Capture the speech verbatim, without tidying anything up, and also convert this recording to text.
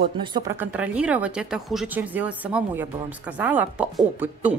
Вот, но все проконтролировать это хуже, чем сделать самому, я бы вам сказала, по опыту.